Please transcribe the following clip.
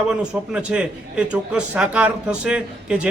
સ્વપ્ન છે એ ચોક્કસ સાકાર થશે કે જે.